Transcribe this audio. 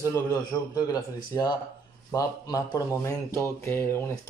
Eso es lo que creo yo, creo que la felicidad va más por momento que un estado.